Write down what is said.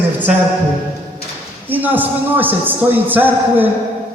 В церкву. І нас виносять з тої церкви.